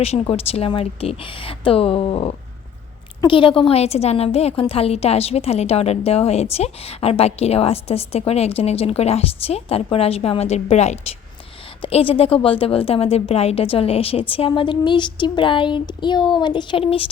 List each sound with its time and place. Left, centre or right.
0.0 s a woman's voice: left